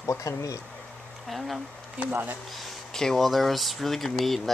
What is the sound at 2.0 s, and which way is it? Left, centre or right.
Speech, right.